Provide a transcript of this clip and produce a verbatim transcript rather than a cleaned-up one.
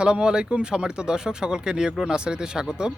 আসসালামু আলাইকুম সম্মানিত দর্শক, সকলকে নিয়োগ্র নার্সারিতে স্বাগতম।